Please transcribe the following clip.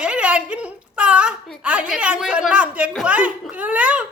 ยายแดงกินต่ออ่ะยายแดงส่วนน้ำเจ๊กไว้เร็ว